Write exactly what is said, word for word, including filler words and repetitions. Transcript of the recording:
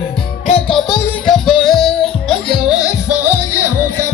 Kaka boyi kabo e, oye o efo oye o.